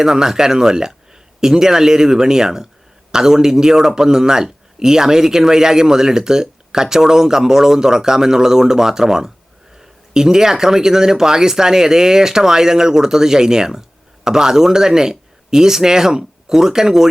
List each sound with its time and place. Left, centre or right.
0.0 s speech: centre